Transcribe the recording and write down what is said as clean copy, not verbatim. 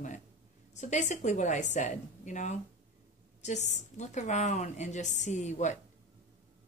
So basically what I said, you know, just look around and just see what